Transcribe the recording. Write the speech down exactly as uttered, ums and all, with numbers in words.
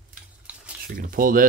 So you're gonna pull this.